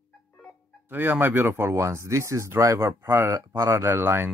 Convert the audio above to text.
So yeah, my beautiful ones, this is driver parallel line.